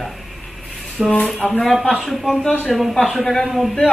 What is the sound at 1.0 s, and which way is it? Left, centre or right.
Speech, centre.